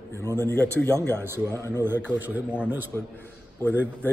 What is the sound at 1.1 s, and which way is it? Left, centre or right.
A man's voice, right.